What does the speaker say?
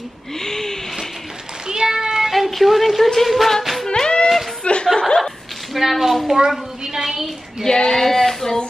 Yay! And Kyoden Kyojin brought snacks! We're gonna have a horror movie night. Yes. So